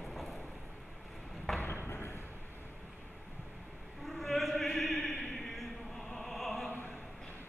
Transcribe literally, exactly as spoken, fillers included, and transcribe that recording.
Regina.